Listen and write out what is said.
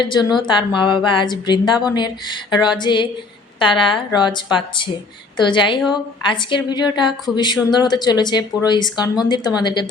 জন্য তার মা বাবা আজ বৃন্দাবনের রজে তারা রজ পাচ্ছে। তো যাই হোক, আজকের ভিডিওটা খুবই সুন্দর হতে চলেছে। পুরো ইস্কন মন্দির তোমাদেরকে।